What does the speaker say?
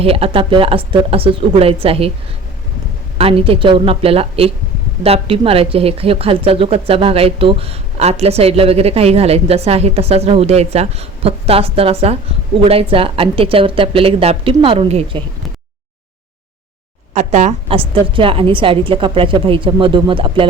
आहे. आता आपल्याला अस्तर असंच उघडायचं आहे आणि त्याच्यावरून आपल्याला एक दापटीप मारायची आहे. हे खालचा जो कच्चा भाग आहे तो आतल्या साईडला वगैरे काही घालायचा, जसा आहे तसाच राहू द्यायचा. फक्त अस्तर असा उघडायचा आणि त्याच्यावरती आपल्याला एक दापटीप मारून घ्यायची आहे. आता अस्तरच्या आणि साडीतल्या कपड्याच्या बाहीच्या मधोमध आपल्याला.